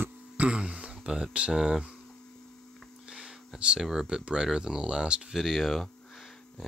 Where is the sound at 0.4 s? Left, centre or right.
Right.